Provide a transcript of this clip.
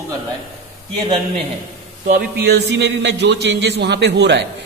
कर रहा है कि ये रन में है। तो अभी पीएलसी में भी मैं जो चेंजेस वहां पे हो रहा है।